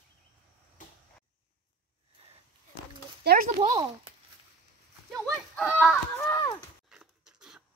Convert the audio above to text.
There's the ball. Yo, what? Ah!